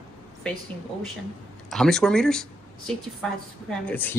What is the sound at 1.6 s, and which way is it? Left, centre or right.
Speech, centre.